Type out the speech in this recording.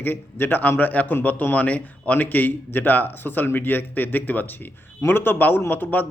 যেটা আমরা এখন বর্তমানে অনেকেই যেটা সোশ্যাল মিডিয়াতে দেখতে পাচ্ছি। মূলত বাউল মতবাদ।